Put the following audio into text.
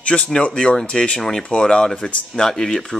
Just note the orientation when you pull it out if it's not idiot-proof.